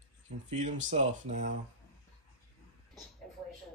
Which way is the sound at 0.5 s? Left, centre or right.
Centre.